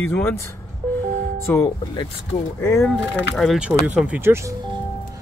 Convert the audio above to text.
These ones. So let's go in and I will show you some features.